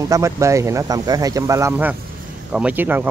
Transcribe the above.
8SB thì nó tầm cỡ 235 ha. Còn mấy chiếc 5.